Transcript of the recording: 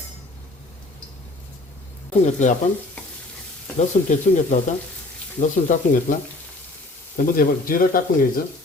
टाकून घेतलं आपण. लसूण ठेचून घेतला होता, लसूण टाकून घेतला. त्यामध्ये बघ जिरं टाकून घ्यायचं.